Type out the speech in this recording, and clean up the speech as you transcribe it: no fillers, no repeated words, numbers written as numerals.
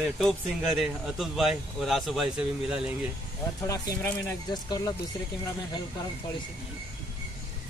Top singer है अतुल भाई और आशु भाई से भी मिला लेंगे। और थोड़ा कैमरा मैन एडजस्ट कर लो, दूसरे कैमरा मैन हेल्प करो थोड़ी सी।